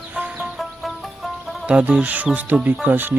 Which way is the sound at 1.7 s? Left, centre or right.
Centre.